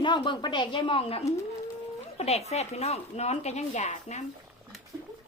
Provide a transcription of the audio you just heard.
น้องเบิ่งปลาแดกยายมองนะปลาแดกแซ่บพี่น้องนอนก็ยังอยากนะ